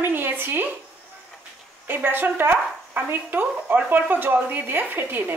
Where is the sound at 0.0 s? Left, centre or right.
Right.